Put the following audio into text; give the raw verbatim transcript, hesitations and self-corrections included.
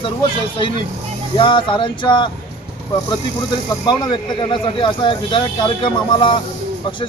सर्व सैनिक या साऱ्यांच्या प- प्रती कुठेतरी सद्भावना व्यक्त करण्यासाठी असा एक विधायक कार्यक्रम आम्हाला पक्ष.